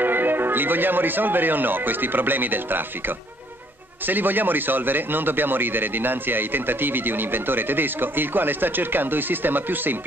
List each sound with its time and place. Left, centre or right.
0.0 s a man's voice: right